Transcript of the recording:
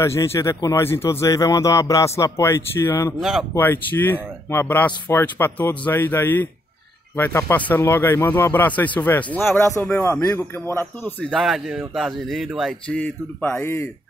A gente aí tá com nós em todos aí. Vai mandar um abraço lá pro Haitiano, pro Haiti. Um abraço forte pra todos aí daí. Vai estar passando logo aí. Manda um abraço aí, Silvestre. Um abraço ao meu amigo que mora tudo cidade, Estados Unidos, Haiti, tudo país.